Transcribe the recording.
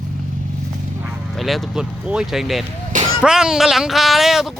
ไปแล้วทุกคน โอ้ยแสงแดด พรั่งกับหลังคาแล้วทุก